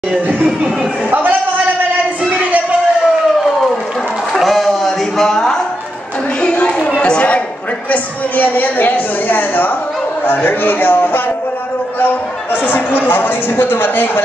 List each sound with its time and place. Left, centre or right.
0.3 s speech: right
2.2 s a sound: right
4.3 s music: centre
6.4 s a sound: left
7.0 s chatter: left
7.9 s a woman's voice: left
12.6 s a woman's voice: left